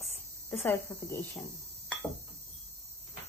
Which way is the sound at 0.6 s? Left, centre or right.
Centre.